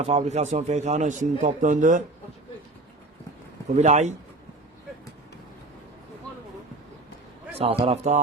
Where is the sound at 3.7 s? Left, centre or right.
Right.